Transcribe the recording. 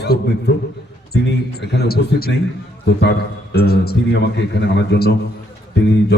বাস্তব মিত্র, তিনি এখানে উপস্থিত নেই, তো তিনি আমাকে এখানে আনার জন্য তিনি।